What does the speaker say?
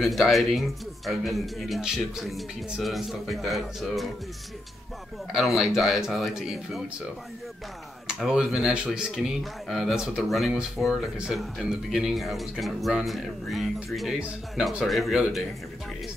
Been dieting. I've been eating chips and pizza and stuff like that, so I don't like diets. I like to eat food, so I've always been naturally skinny. That's what the running was for. Like I said in the beginning, I was gonna run every 3 days. No, sorry, every other day, every 3 days.